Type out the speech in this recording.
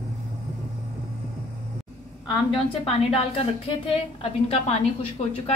आम जौन से पानी डालकर रखे थे, अब इनका पानी खुश्क हो चुका।